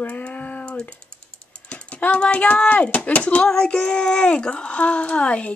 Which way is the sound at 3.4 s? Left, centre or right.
Centre.